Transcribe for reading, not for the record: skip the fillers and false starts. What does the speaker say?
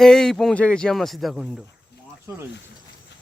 এই পৌঁছে গেছি আমরা সীতাকুণ্ড। মাছও রয়েছে।